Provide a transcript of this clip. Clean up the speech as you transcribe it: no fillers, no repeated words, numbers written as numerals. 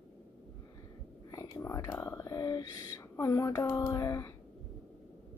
90 more dollars. One more dollar.